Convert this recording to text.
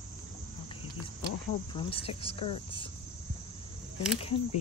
Okay, these boho broomstick skirts, they can be.